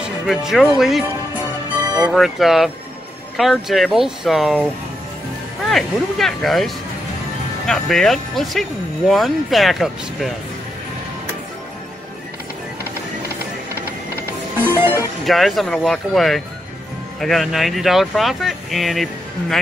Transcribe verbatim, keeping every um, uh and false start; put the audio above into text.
She's with Julie over at the card table. So, all right, what do we got, guys? Not bad. Let's take one backup spin. Guys, I'm gonna walk away. I got a ninety dollar profit and a